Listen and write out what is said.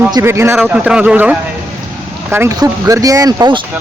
भेट घेणार आहोत मित्रांनो जवळ जाऊन, कारण की खूप गर्दी आहे आणि पाऊस.